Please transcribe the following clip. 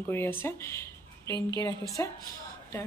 কৰি আছে, প্লেইনকৈ ৰাখিছে। তাৰ।